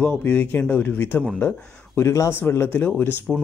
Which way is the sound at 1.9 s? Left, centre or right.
Left.